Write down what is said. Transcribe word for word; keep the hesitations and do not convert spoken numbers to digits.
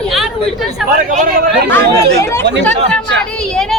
ಯಾರು ಉಲ್ಟಾ ಸವಾಲ್ ಏನೇ ಕುತಂತ್ರ ಮಾಡಿ ಏನೇ.